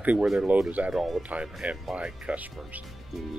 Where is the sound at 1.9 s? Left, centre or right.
Right.